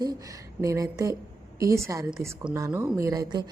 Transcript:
నేనైతే ఈ శారీ తీసుకున్నాను. మీరైతే.